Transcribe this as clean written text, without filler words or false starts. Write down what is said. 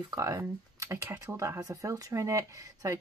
We've got a kettle that has a filter in it, so